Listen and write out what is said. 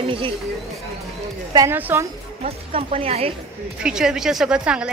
मी ही Panasonic मस्त company आहे, feature बिचर सगळं चांगलं आहे.